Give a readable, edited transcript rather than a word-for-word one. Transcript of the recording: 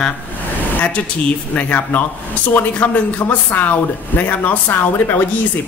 Adjective นะครับเนาะส่วนอีกคำหนึ่งคำว่า sound นะครับเนาะ sound ไม่ได้แปลว่า 20